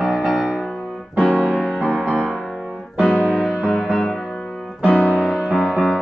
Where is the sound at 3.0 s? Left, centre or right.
Left.